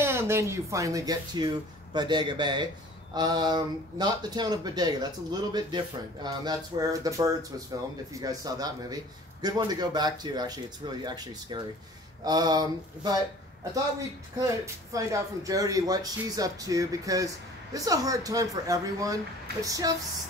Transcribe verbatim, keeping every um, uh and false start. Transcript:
And then you finally get to Bodega Bay. Um, not the town of Bodega, that's a little bit different. Um, that's where The Birds was filmed, if you guys saw that movie. Good one to go back to, actually. It's really actually scary. Um, but I thought we'd kind of find out from Jody what she's up to, because this is a hard time for everyone, but chefs